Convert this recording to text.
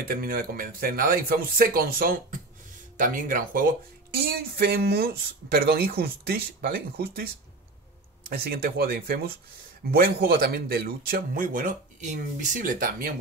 Terminó de convencer nada. Infamous Second Son, también gran juego. Infamous, perdón, Injustice, ¿vale? Injustice, el siguiente juego de Infamous. Buen juego también de lucha, muy bueno. Invisible también.